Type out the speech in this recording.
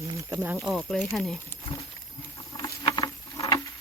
กำลังออกเลยค่ะเนี่ย